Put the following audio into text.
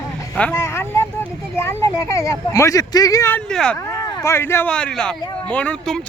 हा? नाही, आणल्या दोघी तिघी आणलेल्या काय या. म्हणजे तिघी आणल्यात पहिल्या वारीला, म्हणून तुमच्या.